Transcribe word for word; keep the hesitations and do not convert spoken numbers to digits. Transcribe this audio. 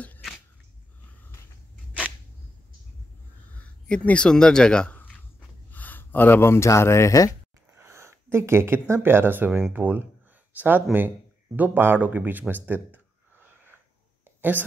इतनी सुंदर जगह। और अब हम जा रहे हैं। देखिए कितना प्यारा स्विमिंग पूल, साथ में दो पहाड़ों के बीच में स्थित। ऐसा।